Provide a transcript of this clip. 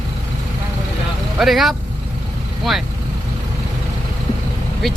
สวัสดีครับ ห่วย